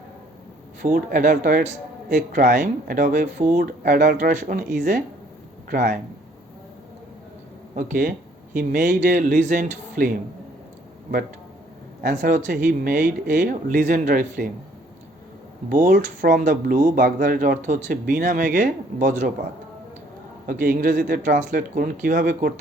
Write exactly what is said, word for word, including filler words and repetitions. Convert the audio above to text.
Food adulterates a crime, এটা হবে food adulteration is a crime. Okay, he made a legend film, but answer হচ্ছে he made a legendary film. Bolt from the blue বাগধারাটির অর্থ হচ্ছে বিনা মেঘে বজ্রপাত। ওকে, ইংরেজিতে translate করুন, কিভাবে করতে।